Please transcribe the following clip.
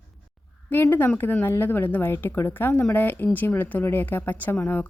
വീണ്ടും നമുക്കിത് നല്ലതുപോലെ ഒന്ന് വഴറ്റി കൊടുക്കാം. നമ്മുടെ ഇഞ്ചിയും വെളുത്തുള്ളിയുടെയൊക്കെ പച്ചമണമൊക്കെ.